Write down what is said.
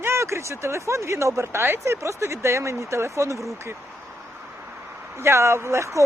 Кричу: "Телефон", він обертається і просто віддає мені телефон в руки. Я в легкому.